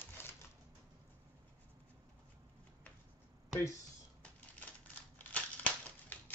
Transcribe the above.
Base.